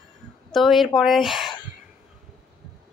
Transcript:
তো এরপরে।